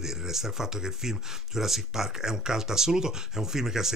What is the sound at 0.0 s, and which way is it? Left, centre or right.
Speech, centre.